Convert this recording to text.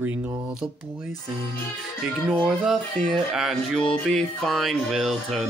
Bring all the boys in, ignore the fear, and you'll be fine. We'll turn.